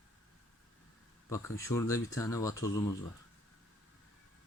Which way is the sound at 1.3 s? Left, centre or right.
Centre.